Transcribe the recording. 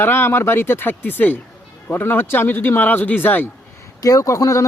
যারা আমার বাড়িতে থাকতেছে, ঘটনা হচ্ছে আমি যদি মারা যদি যাই, কেউ কখনো যেন।